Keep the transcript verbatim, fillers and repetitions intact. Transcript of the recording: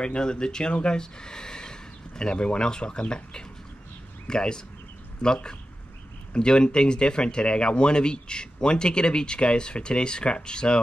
Right now to the channel, guys, and everyone else, welcome back. Guys, look, I'm doing things different today. I got one of each, one ticket of each, guys, for today's scratch. So.